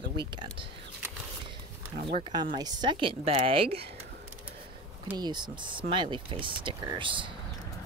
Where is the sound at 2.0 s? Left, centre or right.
Centre.